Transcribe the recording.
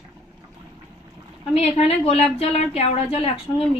আমি এখানে গোলাপ জল আর কেওড়া জল একসঙ্গে।